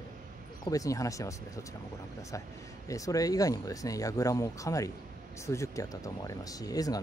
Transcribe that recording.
個別に話してますので、そちらもご覧ください。それ以外にもですね、櫓もかなり数十基あったと思われますし、絵図が